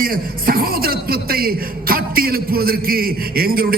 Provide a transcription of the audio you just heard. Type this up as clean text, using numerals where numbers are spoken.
சகோதரத்துவத்தை காட்டி எழுப்புவதற்கு எங்களுடைய.